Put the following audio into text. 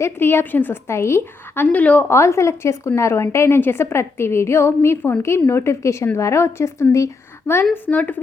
3 options వస్తాయి. అందులో all select చేసుకున్నారు అంటే నేను చేసే ప్రతి వీడియో మీ ఫోన్కి నోటిఫికేషన్ ద్వారా వచ్చేస్తుంది. Once notification